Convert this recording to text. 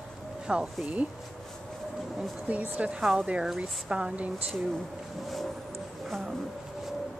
Healthy. I'm pleased with how they're responding to